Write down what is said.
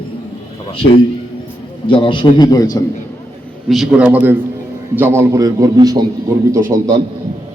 সেই যারা শহীদ হয়েছেন, বিশেষ করে আমাদের জামালপুরের গর্বিত সন্তান।